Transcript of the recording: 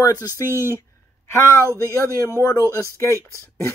To see how the other immortal escaped.